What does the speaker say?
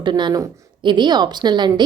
ఇది ఆప్షనల్ అండి.